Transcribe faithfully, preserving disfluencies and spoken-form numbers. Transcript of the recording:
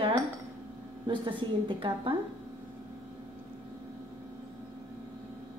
Nuestra siguiente capa.